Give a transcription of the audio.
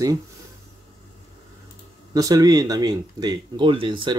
¿Sí? No se olviden también de Golden Zero.